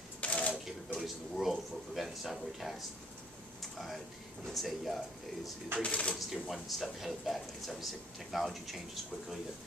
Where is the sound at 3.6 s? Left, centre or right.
Centre.